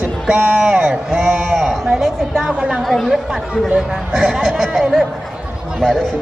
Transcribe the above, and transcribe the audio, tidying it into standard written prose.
19ค่ะ หมายเลข 19กำลังอมลูกปัดอยู่เลยค่ะด้านหน้าเลยลูก หมายเลข